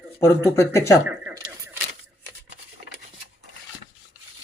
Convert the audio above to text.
परंतु प्रत्यक्षात.